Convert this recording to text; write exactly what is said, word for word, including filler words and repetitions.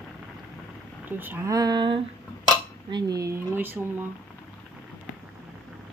Tu saha ani mui songmo.